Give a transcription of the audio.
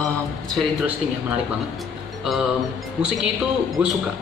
It's very interesting ya, menarik banget. Musiknya itu gue suka.